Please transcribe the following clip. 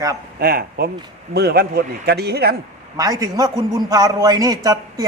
ครับ ผมมือวันพุธนี่ก็ดีคือกัน หมายถึงว่าคุณบุญพารวยนี่จะเตรียม